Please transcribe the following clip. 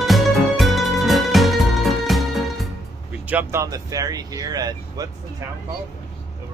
We've jumped on the ferry here at, what's the town called?